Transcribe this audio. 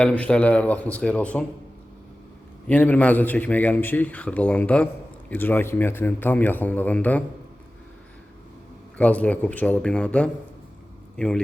Dəyərli müştərilər, hər vaxtınız xeyir olsun. Yeni bir mənzil çəkməyə gəlmişik Xırdalanda, İcra Hakimiyyətinin tam yaxınlığında, qazlı və kupçalı binada. Ümumilikdə.